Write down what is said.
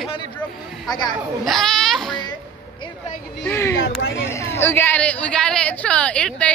Honey drippers. I got bread. Anything you need, you got it right here. We got it. We got it at truck. Anything.